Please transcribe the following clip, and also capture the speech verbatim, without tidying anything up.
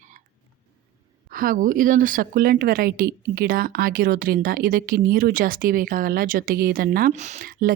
ಹಾಗೂ ಇದೊಂದು succulent variety ಗಿಡ ಆಗಿರೋದ್ರಿಂದ ಇದಕ್ಕೆ ನೀರು ಜಾಸ್ತಿ ಬೇಕಾಗಲ್ಲ. ಜೊತೆಗೆ ಇದನ್ನು.